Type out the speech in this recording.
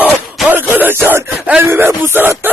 Arkadaşlar evime bu saatte.